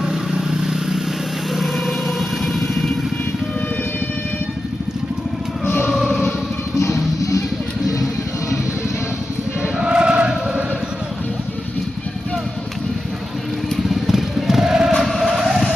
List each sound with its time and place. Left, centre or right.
0.1 s vehicle: centre
5.9 s choir: centre
6.8 s music: left
9.6 s chant: centre
13.8 s music: centre
15.0 s a sound: centre